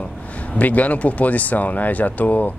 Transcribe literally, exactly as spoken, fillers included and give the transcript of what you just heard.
Brigando por posição, né? Já tô.